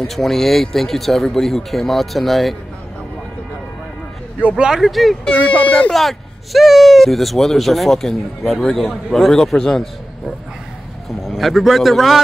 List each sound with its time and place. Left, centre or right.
0.1 s speech: centre
4.6 s speech: centre
5.4 s speech: left
5.9 s a man's voice: centre
11.2 s speech: centre